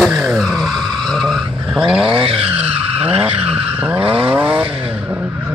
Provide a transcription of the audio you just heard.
(no speech)